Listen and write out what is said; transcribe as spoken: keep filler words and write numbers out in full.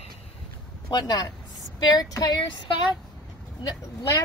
Whatnot. Spare tire spot, ladder.